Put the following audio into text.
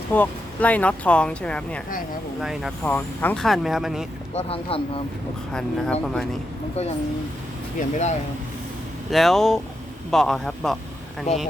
พวกไล่น็อตทองใช่ไหมครับเนี่ย ใช่ครับผม ไล่น็อตทองทั้งคันไหมครับอันนี้ ก็ทั้งคันครับ คันนะครับประมาณนี้ มันก็ยังเปลี่ยนไม่ได้ครับ แล้วเบาะครับเบาะอันนี้